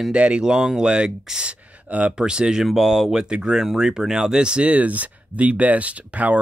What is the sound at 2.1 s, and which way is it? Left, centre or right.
Speech, right.